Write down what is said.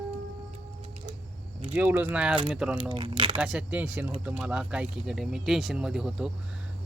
जेवलोच नाही आज मित्रांनो. कशात टेन्शन होतं मला काय कीकडे, मी टेन्शनमध्ये होतो.